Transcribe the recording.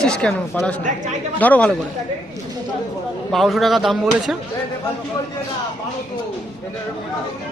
কেন পালাস না, ধরো ভালো করে। 1200 টাকা দাম বলেছে।